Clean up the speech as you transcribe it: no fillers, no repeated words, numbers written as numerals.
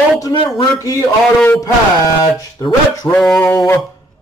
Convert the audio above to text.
Ultimate Rookie Auto Patch, the retro,